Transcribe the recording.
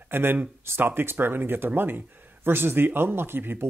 and then stop the experiment and get their money, versus the unlucky people.